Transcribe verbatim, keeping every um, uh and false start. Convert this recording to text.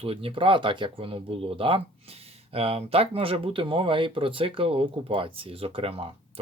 Дніпра, так як воно було, да? Е, так може бути мова і про цикл окупації, зокрема.